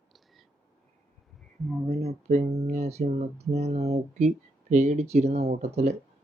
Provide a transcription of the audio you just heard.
അവനപ്പം ഇങ്ങനെ സിംഹത്തിനെ നോക്കി പേടിച്ചിരുന്ന കൂട്ടത്തിൽ.